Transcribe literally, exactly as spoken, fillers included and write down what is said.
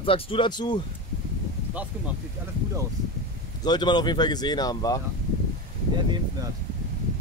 Was sagst du dazu? Spaß gemacht, sieht alles gut aus. Sollte man auf jeden Fall gesehen haben, wa? Ja. Sehr sehenswert.